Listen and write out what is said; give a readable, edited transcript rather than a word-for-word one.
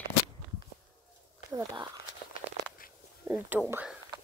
Look at that. Dumb.